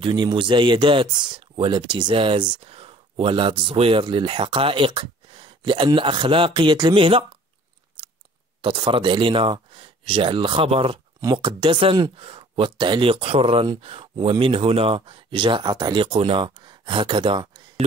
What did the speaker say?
بدون مزايدات ولا ابتزاز ولا تزوير للحقائق، لأن أخلاقية المهنة تتفرض علينا جعل الخبر مقدسا والتعليق حرا، ومن هنا جاء تعليقنا هكذا.